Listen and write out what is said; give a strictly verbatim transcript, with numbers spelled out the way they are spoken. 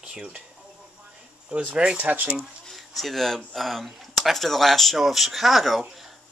Cute. It was very touching. See, the um, after the last show of Chicago,